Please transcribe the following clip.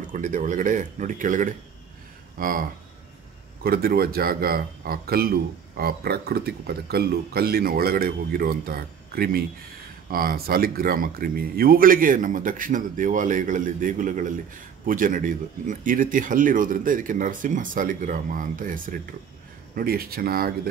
ಮಾಡಿಕೊಂಡಿದೆ ಒಳಗಡೆ ನೋಡಿ, ಕೆಳಗಡೆ ಆ ಕೊರೆದಿರುವ ಜಾಗ, ಆ ಕಲ್ಲು, ಆ ಪ್ರಾಕೃತಿಕವಾದ ಕಲ್ಲು, ಕಲ್ಲಿನ ಒಳಗಡೆ ಹೋಗಿರುವಂತಹ ಕ್ರಿಮಿ, ಆ ಸಾಲಿಗ್ರಾಮ ಕ್ರಿಮಿ, ಇವುಗಳಿಗೆ ನಮ್ಮ ದಕ್ಷಿಣದ ದೇವಾಲಯಗಳಲ್ಲಿ, ದೇಗುಲಗಳಲ್ಲಿ ಪೂಜೆ ನಡೆಯುವುದು. ಈ ರೀತಿ ಹಲ್ಲಿರೋದ್ರಿಂದ ಇದಕ್ಕೆ ನರಸಿಂಹ ಸಾಲಿಗ್ರಾಮ ಅಂತ ಹೆಸರಿಟ್ರು. ನೋಡಿ ಎಷ್ಟು ಚೆನ್ನಾಗಿದೆ.